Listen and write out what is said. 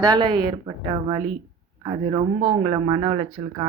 அதால் ஏற்பட்ட வலி அது ரொம்ப உங்களை மன உளைச்சலுக்கு.